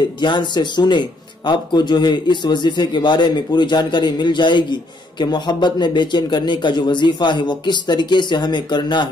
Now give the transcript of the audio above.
ध्यान से सुने, आपको जो है इस वजीफ़े के बारे में पूरी जानकारी मिल जाएगी कि मोहब्बत में बेचैन करने का जो वजीफ़ा है वो किस तरीके से हमें करना है।